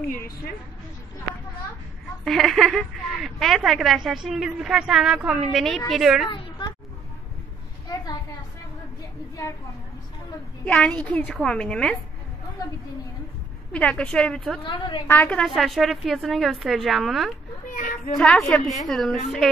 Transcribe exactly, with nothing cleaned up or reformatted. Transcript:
Yürüyüşü. Evet arkadaşlar, şimdi biz birkaç tane daha kombin deneyip geliyoruz. Evet arkadaşlar, bu da di- bir diğer kombinimiz. Bunu da bir deneyelim. Yani ikinci kombinimiz. Bunu da bir deneyelim. Bir dakika, şöyle bir tut. Bunlar da rengi. Arkadaşlar, şöyle fiyatını göstereceğim bunun. Ters yapıştırılmış.